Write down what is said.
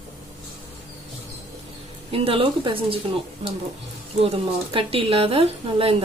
இந்த அளவுக்கு பிசைஞ்சுக்கணும். நம்ம கோதுமை மாவு கட்டி இல்லாத நல்லா இந்த